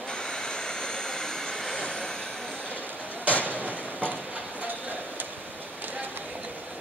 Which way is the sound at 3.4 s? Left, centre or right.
Left.